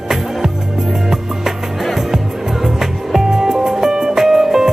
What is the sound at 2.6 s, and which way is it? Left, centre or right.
Music, centre.